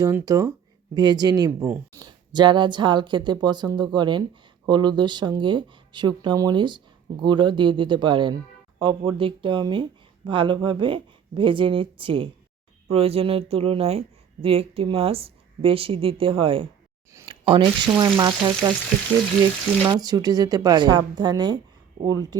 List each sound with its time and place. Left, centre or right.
0.0 s a woman's voice: centre
19.9 s a woman's voice: centre